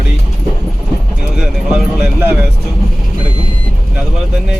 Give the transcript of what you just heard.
നിങ്ങൾക്ക് നിങ്ങളെ വീട്ടിലുള്ള എല്ലാ വേസ്റ്റും എടുക്കും. പിന്നെ അതുപോലെ തന്നെ.